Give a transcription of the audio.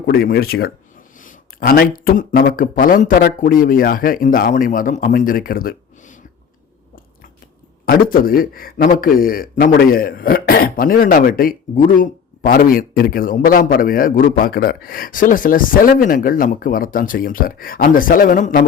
கூடிய முயற்சிகள் அனைத்தும் நமக்கு பலன் தரக்கூடியவையாக இந்த ஆவணி மாதம் அமைந்திருக்கிறது. அடுத்தது நமக்கு நம்முடைய 12ஆம் வீட்டை குரு பார்வை இருக்கிறது. 9ஆம் பார்வையாக குரு பார்க்கிறார். சில சில செலவினங்கள் நமக்கு வரத்தான் செய்யும் சார். அந்த செலவினம் நமக்கு